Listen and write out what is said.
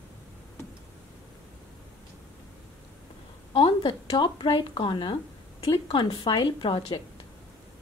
On the top right corner, click on File Project.